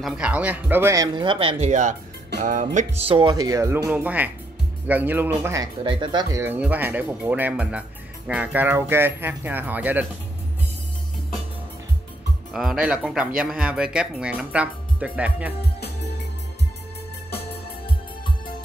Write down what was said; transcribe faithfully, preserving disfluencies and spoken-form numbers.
Tham khảo nha. Đối với em thì shop em thì uh, uh, mic Shure thì luôn luôn có hàng, gần như luôn luôn có hàng, từ đây tới Tết thì gần như có hàng để phục vụ anh em mình uh, karaoke, hát uh, họ gia đình. À, đây là con trầm Yamaha V một nghìn năm trăm tuyệt đẹp nha.